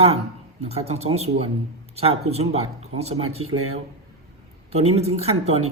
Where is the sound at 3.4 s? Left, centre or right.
Right.